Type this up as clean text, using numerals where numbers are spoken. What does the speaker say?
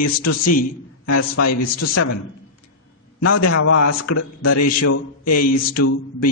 Is to C as 5 is to 7. Now they have asked the ratio A is to B.